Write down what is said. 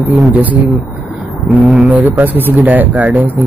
कि जैसी मेरे पास किसी की गाइडेंस नहीं।